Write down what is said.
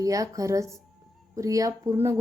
रिया पूर्ण.